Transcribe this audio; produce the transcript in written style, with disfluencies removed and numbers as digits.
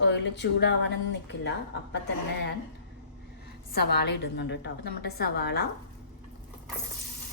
Oil ചൂടാവാനൊന്നും നിൽക്കില്ല, അപ്പം തന്നെ ഞാൻ സവാള ഇടുന്നുണ്ട് കേട്ടോ. നമ്മുടെ സവാള.